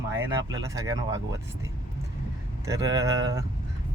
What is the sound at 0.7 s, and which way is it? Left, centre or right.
Speech, centre.